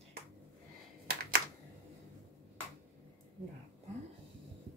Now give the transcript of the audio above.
Gata.